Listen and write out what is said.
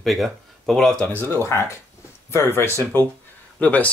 Bigger. But what I've done is a little hack, very, very simple. A little bit of